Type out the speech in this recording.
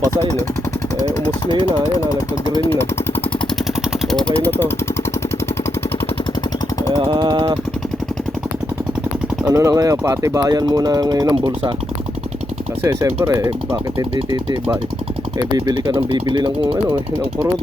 Pasain eh. Eh, umusli na, ayan na, nagka-green na. Okay na to. Kaya ano na ngayon, patibayan muna ngayon ng bulsa. Kasi siyempre, bakit hindi titibay? Eh, bibili ka ng bibili ng ano, eh, ng crude.